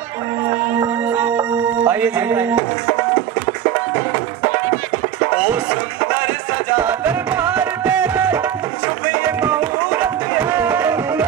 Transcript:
आइए जी। ओ सुंदर सजा दरबार तेरा, शुभ ये मुहूर्त है।